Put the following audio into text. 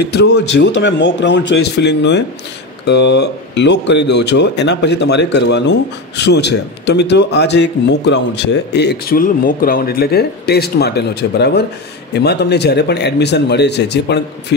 મિત્રો, જેવું તમે mock round choice ફિલિંગનું લોક કરી દો છો, એના પછી તમારે કરવાનું શું છે? તો મિત્રો, આ જે એક મોક રાઉન્ડ છે એ actual mock round એટલે કે ટેસ્ટ માટેનો છે, બરાબર? એમાં તમને જ્યારે પણ એડમિશન મળે છે, જે પણ ફી.